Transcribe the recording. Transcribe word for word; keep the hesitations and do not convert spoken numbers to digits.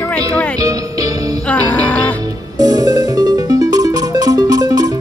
Go red, go red. Ah.